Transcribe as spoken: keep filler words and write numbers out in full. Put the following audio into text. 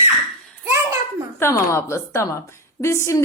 Sen yapma. Tamam ablası tamam. Biz şimdi